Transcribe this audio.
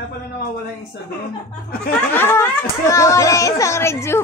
Kaya pala nawawala yung isa doon. Nawawala yung isang reju.